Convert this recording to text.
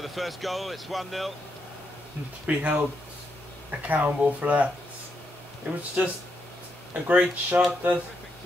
The first goal, it's 1-0. To be held accountable for that. It was just a great shot that.